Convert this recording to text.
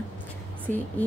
Sí, y